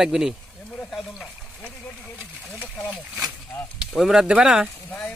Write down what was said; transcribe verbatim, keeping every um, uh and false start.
লাগবে নি? ওই মুরাদ দেবা না?